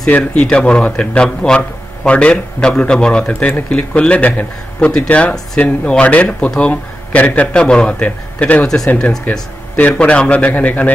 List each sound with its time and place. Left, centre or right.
0.1 s a man's voice: centre
8.6 s a man's voice: centre